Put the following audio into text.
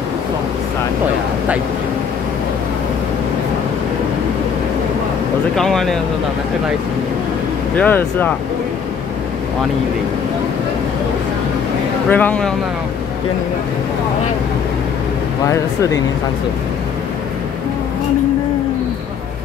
双山。对啊，带电。我是刚完列车长的110年，9月24号，瓦尼零，瑞芳瑞芳那给你的，我还是40034。